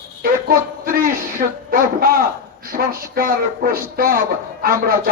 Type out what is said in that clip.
31 দফা সংস্কার প্রস্তাব আমরা।